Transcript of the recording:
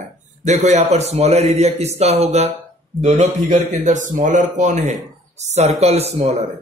देखो यहाँ पर स्मॉलर एरिया किसका होगा, दोनों फिगर के अंदर स्मॉलर कौन है, सर्कल स्मॉलर है।